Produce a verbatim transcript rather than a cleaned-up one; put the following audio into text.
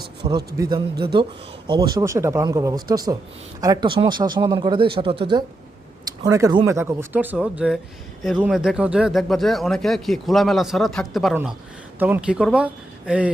ফরজ বিধান যেহেতু অবশ্যই অবশ্যই এটা পালন করবা, বুঝতে পারছো? আর একটা সমস্যার সমাধান করে দিই, সেটা হচ্ছে যে অনেকে রুমে থাকো, বুঝতে পারছো? যে এই রুমে দেখো যে দেখবা যে অনেকে কি খোলামেলা ছাড়া থাকতে পারো না, তখন কি করবা, এই।